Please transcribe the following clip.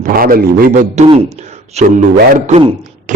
பாடல் இவை பத்தும் சொல்லுவார்க்கும்.